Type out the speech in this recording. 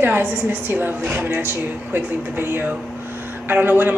Guys, it's Miss T Lovely coming at you quickly with the video. I don't know when I'm